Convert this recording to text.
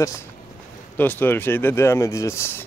Dostlar bir şekilde devam edeceğiz.